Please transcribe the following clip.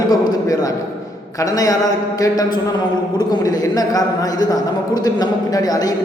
கொடுத்துட்டு போயிடுறாங்க. கடனை யாராவது கேட்டான்னு சொன்னால் நம்ம அவங்களுக்கு கொடுக்க முடியல. என்ன காரணம்? இதுதான். நம்ம கொடுத்துட்டு நம்ம பின்னாடி அலைய.